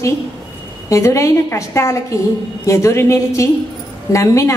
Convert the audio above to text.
ఎదురైన కష్టాలకి ఎదురు నిలిచి నమ్మిన.